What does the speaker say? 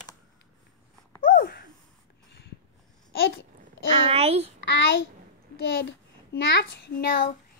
Whew. I did not know.